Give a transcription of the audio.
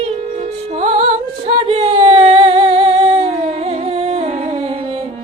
সংসারে।